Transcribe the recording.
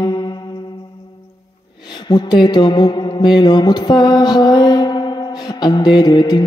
Mut teto mu melo mut fahai. Ande.